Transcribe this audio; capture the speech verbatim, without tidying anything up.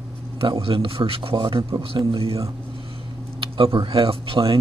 Not within the first quadrant, but within the uh, upper half plane.